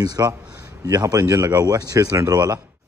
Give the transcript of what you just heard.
इसका यहाँ पर इंजन लगा हुआ है 6 सिलेंडर वाला।